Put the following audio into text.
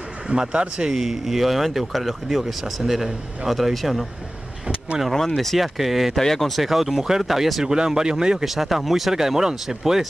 Matarse y obviamente buscar el objetivo, que es ascender a otra división, ¿no? Bueno, Román, decías que te había aconsejado tu mujer, te había circulado en varios medios que ya estabas muy cerca de Morón. ¿Se puede